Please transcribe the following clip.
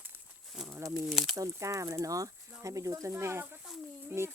อ๋อเรามีต้นกล้ามาแล้วเนาะให้ไปดูต้นแม่ เราก็ต้องมี มี